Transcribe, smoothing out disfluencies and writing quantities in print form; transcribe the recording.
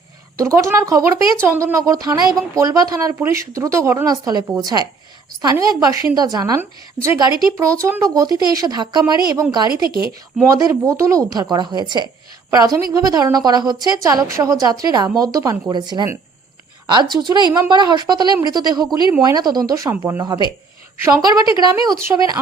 দুর্ঘটনার খবর পেয়ে চন্দননগর থানা এবং পোলবা থানার পুলিশ দ্রুত ঘটনাস্থলে পৌঁছায়। স্থানীয় এক বাসিন্দা জানান যে গাড়িটি প্রচণ্ড গতিতে এসে ধাক্কা মারে এবং গাড়ি থেকে মদের বোতলও উদ্ধার করা হয়েছে। প্রাথমিকভাবে ধারণা করা হচ্ছে, চালক সহ যাত্রীরা মদ্যপান করেছিলেন। আজ চুঁচুড়া ইমামবাড়া হাসপাতালে মৃতদেহগুলির ময়নাতদন্ত সম্পন্ন হবে। শঙ্করবাটি গ্রামে উৎসবের।